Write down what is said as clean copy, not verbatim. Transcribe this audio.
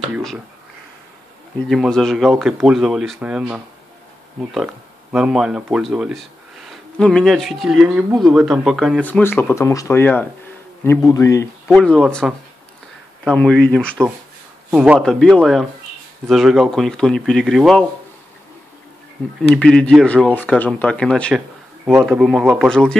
Уже. Видимо, зажигалкой пользовались, наверное, ну так, нормально пользовались. Ну, менять фитиль я не буду, в этом пока нет смысла, потому что я не буду ей пользоваться. Там мы видим, что, ну, вата белая, зажигалку никто не перегревал, не передерживал, скажем так, иначе вата бы могла пожелтеть.